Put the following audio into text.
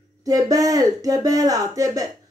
T'es belle, t'es belle, ah, t'es belle.